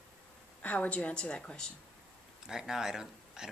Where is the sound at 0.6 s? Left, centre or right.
Centre.